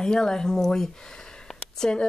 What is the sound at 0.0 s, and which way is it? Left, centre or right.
A woman's voice, centre.